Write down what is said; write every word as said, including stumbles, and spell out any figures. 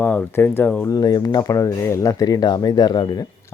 அவர் தெரிஞ்ச உள்ள என்ன பண்ணுறது எல்லாம் தெரியும்டா, அமைதியாடுறா அப்படின்னு.